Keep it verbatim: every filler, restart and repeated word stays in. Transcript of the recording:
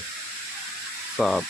सात।